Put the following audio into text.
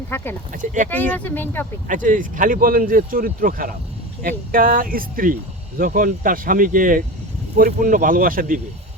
থাকে না। আচ্ছা, এটাই হচ্ছে মেইন টপিক। আচ্ছা, খালি বলেন যে চরিত্র খারাপ। একটা স্ত্রী যখন তার স্বামীকে পরিপূর্ণ ভালোবাসা দিবে,